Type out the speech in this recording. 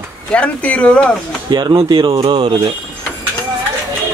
220 ரூபா வரும். 220 ரூபா வருது.